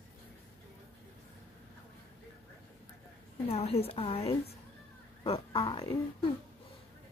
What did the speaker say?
And now his eyes. Well, eye.